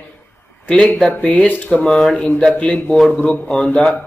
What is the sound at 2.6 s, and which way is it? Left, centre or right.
Speech, left.